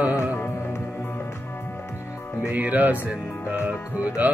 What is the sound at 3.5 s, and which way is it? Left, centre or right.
Music, right.